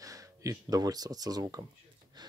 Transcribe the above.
и довольствоваться звуком.